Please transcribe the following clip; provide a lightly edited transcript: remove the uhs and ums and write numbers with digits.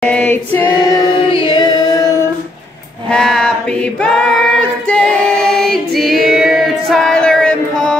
To you. Happy birthday, dear Tyler and Paul.